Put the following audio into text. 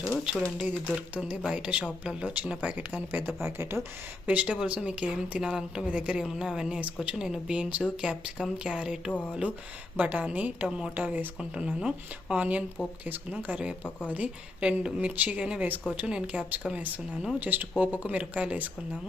చూడండి, ఇది దొరుకుతుంది బయట షాప్లలో, చిన్న ప్యాకెట్ కానీ పెద్ద ప్యాకెట్. వెజిటేబుల్స్ మీకు ఏం తినాలనుకుంటే మీ దగ్గర ఏమున్నా అవన్నీ వేసుకోవచ్చు. నేను beans, capsicum, carrot, ఆలు, బఠానీ, టమోటా వేసుకుంటున్నాను. ఆనియన్ పోపుకి వేసుకుందాం. కరివేపాకు అది రెండు మిర్చిగానే వేసుకోవచ్చు. నేను క్యాప్సికమ్ వేస్తున్నాను. జస్ట్ పోపుకు మిరపకాయలు వేసుకుందాము.